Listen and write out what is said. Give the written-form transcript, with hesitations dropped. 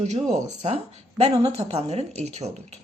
Çocuğu olsa ben ona tapanların ilki olurdum.